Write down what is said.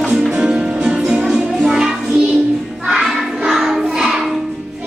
Kwiatki pachnące.